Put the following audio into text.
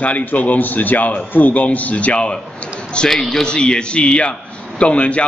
擦力做功10焦耳，负功10焦耳，所以你就是也是一样，动能加。